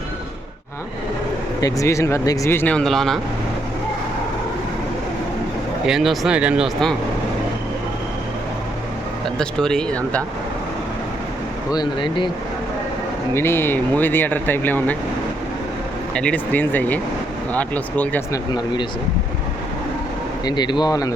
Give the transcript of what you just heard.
Exhibition, పెద్ద exhibition ఉంది లోన. ఏం చూస్తాం, ఎటని చూస్తాం. పెద్ద స్టోరీ ఇదంతా. ఓ ఇందులో ఏంటి mini movie theatre టైప్లో ఉన్నాయి. ఎల్ఈడి స్క్రీన్స్ అయ్యి వాటిలో స్క్రోల్ చేస్తున్నట్టున్నారు వీడియోస్. ఏంటి ఎటు పోవాలి అందులో?